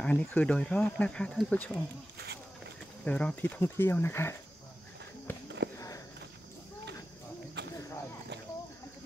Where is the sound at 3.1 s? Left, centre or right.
Centre.